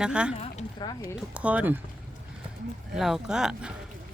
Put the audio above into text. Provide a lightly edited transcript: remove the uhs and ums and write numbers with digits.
นะคะ ทุกคน เราก็